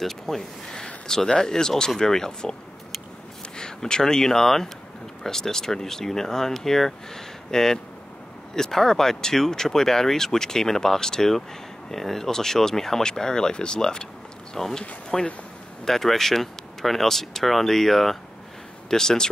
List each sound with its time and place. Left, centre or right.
0.0 s speech: centre
1.0 s speech: centre
13.0 s speech: left